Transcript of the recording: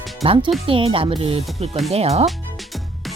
망초대에 나무를 볶을 건데요.